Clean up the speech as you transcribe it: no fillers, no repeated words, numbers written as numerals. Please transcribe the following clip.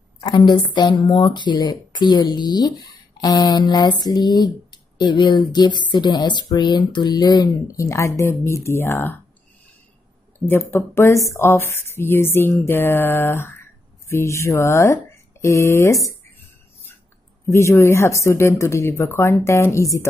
understand more clearly, and lastly, it will give student experience to learn in other media. The purpose of using the visual is visual help student to deliver content easy to